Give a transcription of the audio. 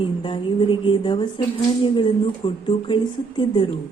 ಇವರಿಗೆ ದವಸಧಾನ್ಯಗಳನ್ನು ಕೊಟ್ಟು ಕಳಿಸುತ್ತಿದ್ದರು.